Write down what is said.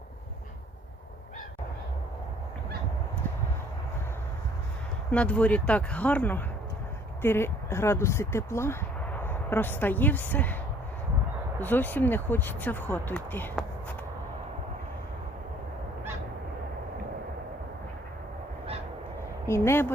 На дворі так гарно, 4 градуси тепла, розтає все, зовсім не хочеться в хату йти. І небо.